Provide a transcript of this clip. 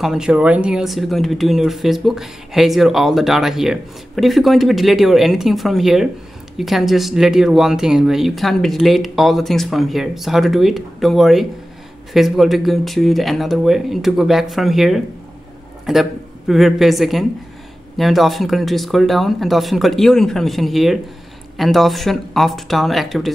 Comment, share, or anything else if you're going to be doing your Facebook. Here's your all the data here. But if you're going to be delete your anything from here, you can just delete your one thing anyway. You can't be delete all the things from here. So how to do it? Don't worry, Facebook will going to the another way. And to go back from here and the previous page again. Now the option called to scroll down, and the option called your information here, and the option of to turn activities.